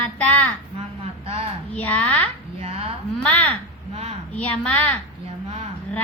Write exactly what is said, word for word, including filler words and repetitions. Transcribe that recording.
త మమత. య య. మ. మ. యమ. యమ.